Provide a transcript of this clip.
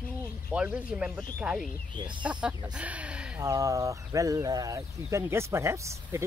You always remember to carry. Yes, yes. You can guess perhaps. It